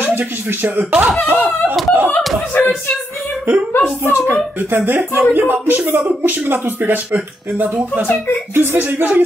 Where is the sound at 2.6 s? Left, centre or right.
Left.